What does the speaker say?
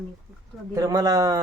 तर मला.